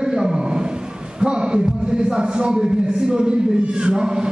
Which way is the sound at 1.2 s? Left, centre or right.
Right.